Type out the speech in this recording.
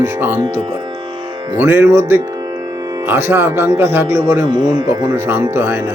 শান্ত করে। মনের মধ্যে আশা আকাঙ্ক্ষা থাকলে পরে মন কখনো শান্ত হয় না।